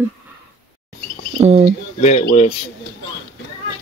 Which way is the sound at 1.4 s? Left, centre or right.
Centre.